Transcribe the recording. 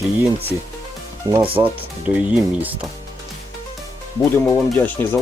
Клієнтці назад до її міста. Будемо вам вдячні за